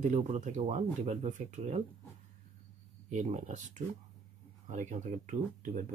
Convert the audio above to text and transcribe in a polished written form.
দিলে উপরে থাকে 1 divide by factorial n minus 2, আর এখানে থাকে 2 ডিভাইড বাই।